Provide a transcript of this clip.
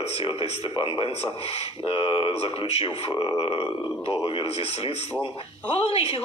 Отець Степан Бенца заключив договір зі слідством. Головний.